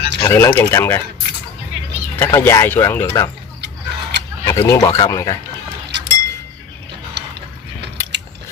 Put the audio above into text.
Ăn thử nấm kem chăm coi. Chắc nó dai xui ăn được đâu. Ăn thử miếng bò không này coi.